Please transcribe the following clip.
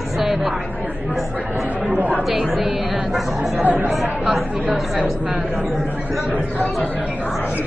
Say that Daisy and possibly Ghost Rider's path.